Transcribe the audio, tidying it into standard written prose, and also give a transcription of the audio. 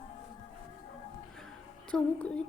Tavuk.